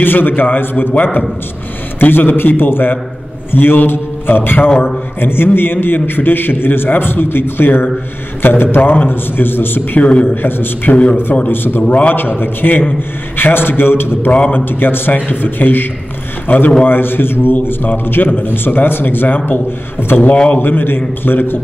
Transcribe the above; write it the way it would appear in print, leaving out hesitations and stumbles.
These are the guys with weapons. These are the people that yield power. And in the Indian tradition, it is absolutely clear that the Brahmin is the superior, has a superior authority. So the Raja, the king, has to go to the Brahmin to get sanctification. Otherwise, his rule is not legitimate. And so that's an example of the law limiting political